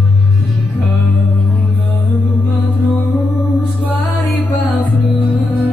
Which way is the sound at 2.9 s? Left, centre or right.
Left.